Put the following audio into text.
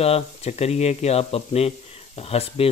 का चक्कर ये है कि आप अपने हस्ब।